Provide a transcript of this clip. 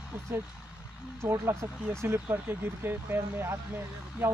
उससे चोट लग सकती है, स्लिप करके गिर के पैर में, हाथ में या।